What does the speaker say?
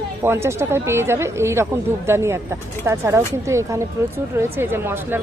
50 টাকায় পেয়ে যাবে এই রকম ধূপদানি একটা। তাছাড়াও কিন্তু এখানে প্রচুর রয়েছে এই যে মশলার।